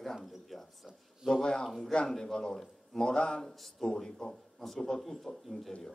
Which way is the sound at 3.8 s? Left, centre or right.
Left.